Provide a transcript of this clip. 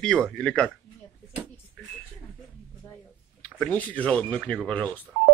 Пиво или как? Нет, по техническим причинам пиво не продается. Принесите жалобную книгу, пожалуйста.